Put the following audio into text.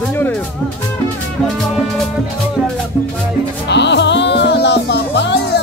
Señores. ¡Ah, la papaya!